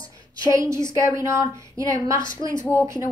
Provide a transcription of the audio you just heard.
Changes going on, you know, masculine's walking